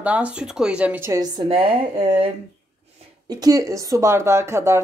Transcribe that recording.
Daha süt koyacağım içerisine. 2 su bardağı kadar.